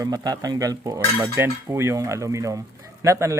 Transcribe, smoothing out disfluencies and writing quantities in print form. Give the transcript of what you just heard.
Matatanggal po or mabend po yung aluminum. Not unless